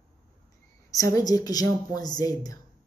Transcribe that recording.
Ça veut dire que j'ai un point Z.